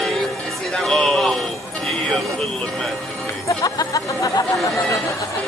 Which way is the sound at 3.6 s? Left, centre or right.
Left.